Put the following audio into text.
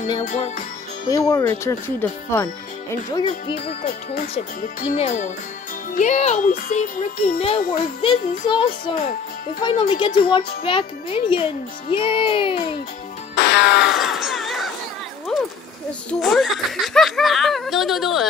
Network. We will return to the fun. Enjoy your favorite cartoons at Ricky Network. Yeah, we saved Ricky Network. This is awesome. We finally get to watch back Minions. Yay! Look, a stork. No, no, no.